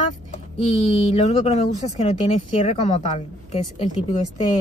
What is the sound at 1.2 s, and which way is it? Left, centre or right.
Speech, centre.